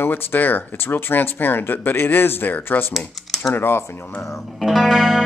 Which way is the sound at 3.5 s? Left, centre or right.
Left.